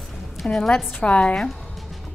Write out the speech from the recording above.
And then let's try.